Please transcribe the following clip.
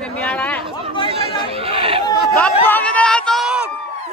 नहीं आ रहा है।